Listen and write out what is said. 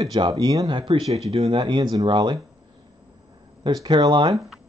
Good job, Ian. I appreciate you doing that. Ian's in Raleigh. There's Caroline.